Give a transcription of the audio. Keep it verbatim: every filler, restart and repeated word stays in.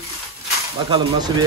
Bakalım nasıl bir